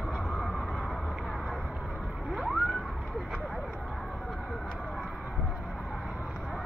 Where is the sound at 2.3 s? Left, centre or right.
Centre.